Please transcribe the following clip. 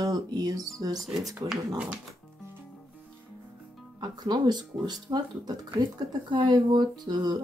Из советского журнала. Окно в искусство. Тут открытка такая вот.